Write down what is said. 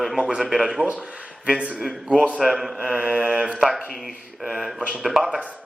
mogły zabierać głos, więc głosem w takich właśnie debatach.